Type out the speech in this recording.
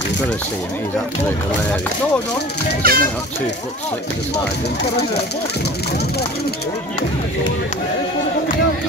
You've got to see him, he's absolutely hilarious. He's only about 2'6" the size of him.